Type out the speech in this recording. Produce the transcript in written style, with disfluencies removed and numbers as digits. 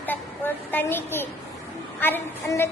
ஒரு தண்ணிக்கு. அந்த.